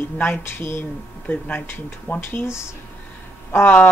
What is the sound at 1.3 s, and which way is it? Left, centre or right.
Speech, left.